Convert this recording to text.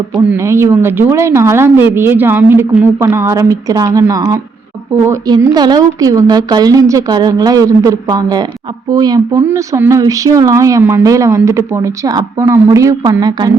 பொண்ணு இவங்க ஜூலை 4ஆம் தேதியே ஜாமீனுக்கு மூவ் பண்ண ஆரம்பிக்கிறாங்கன்னா அப்போது எந்த அளவுக்கு இவங்க கல் நெஞ்சக்காரங்களாக இருந்திருப்பாங்க. அப்போது என் பொண்ணு சொன்ன விஷயம்லாம் என் மண்டையில் வந்துட்டு போணுச்சு. அப்போது நான் முடிவு பண்ணேன்,